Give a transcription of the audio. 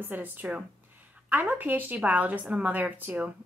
Opposite is true. I'm a PhD biologist and a mother of two.